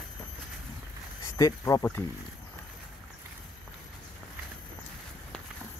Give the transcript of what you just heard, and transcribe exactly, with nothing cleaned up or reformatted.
State property.